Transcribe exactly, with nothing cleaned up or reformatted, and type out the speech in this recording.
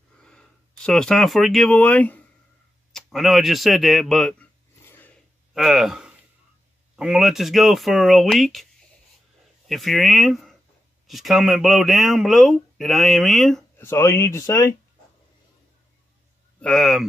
So it's time for a giveaway. I know I just said that, but uh, I'm gonna let this go for a week. If you're in, just comment below down below that I am in. That's all you need to say. Um.